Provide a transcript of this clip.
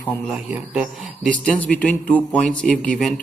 Formula here. The distance between 2 points if given.